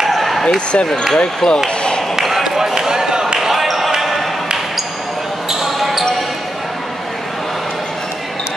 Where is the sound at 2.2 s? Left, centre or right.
Centre.